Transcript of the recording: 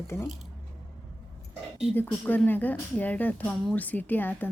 ಇದು ಕುಕ್ಕರ್ನಾಗ 2 ಅಥವಾ 3 ಸೀಟಿ ಆತಂದ್ರೆ.